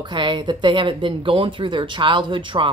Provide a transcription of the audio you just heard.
Okay, that they haven't been going through their childhood trauma.